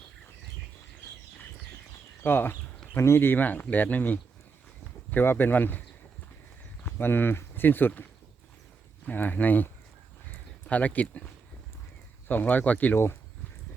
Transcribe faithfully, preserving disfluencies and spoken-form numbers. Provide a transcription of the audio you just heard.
ก็วันนี้ดีมาก แดดไม่มี ถือว่าเป็นวัน วันสิ้นสุด อ่าใน ภารกิจ สองร้อย กว่ากิโล